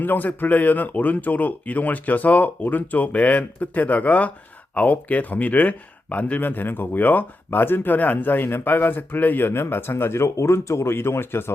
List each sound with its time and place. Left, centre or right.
0.0 s speech: left